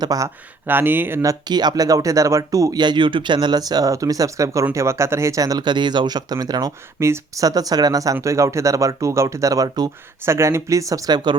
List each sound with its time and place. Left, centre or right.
0.0 s speech: right
0.7 s speech: right
1.2 s speech: right
2.7 s speech: right
5.6 s speech: right
7.0 s speech: right
7.4 s speech: right
10.2 s speech: right